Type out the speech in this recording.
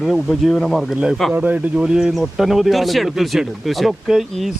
ഉപജീവന മാർഗം ലൈഫ് ഗാർഡായിട്ട് ജോലി ചെയ്യുന്ന ഒട്ടനവധി ആളുകൾ തീർച്ചയായിട്ടും. അതൊക്കെ ഈ